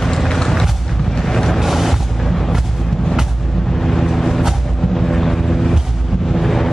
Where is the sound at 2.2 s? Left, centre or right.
Centre.